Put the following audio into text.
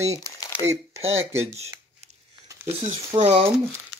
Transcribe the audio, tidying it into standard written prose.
Me a package. This is from